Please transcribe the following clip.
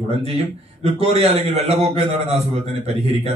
ഗുണം ചെയ്യും. ലുക്കോറിയ അല്ലെങ്കിൽ വെള്ളപോക്ക് എന്ന് പറയുന്ന അസുഖത്തിനെ പരിഹരിക്കാൻ.